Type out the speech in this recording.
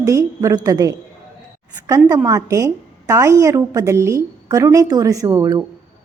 ಬರುತ್ತದೆ. ಸ್ಕಂದಮಾತೆ ತಾಯಿಯ ರೂಪದಲ್ಲಿ ಕರುಣೆ ತೋರಿಸುವವಳು.